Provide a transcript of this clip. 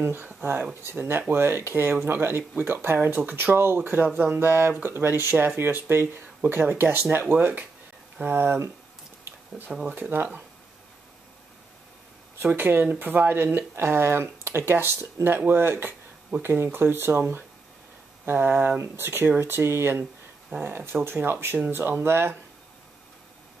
We can see the network here. We've not got any. We've got parental control. We could have them there. We've got the ReadyShare for USB. We could have a guest network. Let's have a look at that. So we can provide a guest network. We can include some security and filtering options on there.